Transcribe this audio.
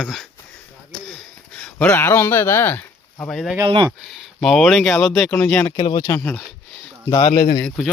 ఒరే ఆరం ఉందా ఇదా? ఆ పై దాకా వెళ్దాం. మా వాడు ఇంకా వెళ్ళొద్దు, ఇక్కడ నుంచి వెనక్కి వెళ్ళిపోవచ్చు అంటున్నాడు, దారి లేదని. కొంచెం.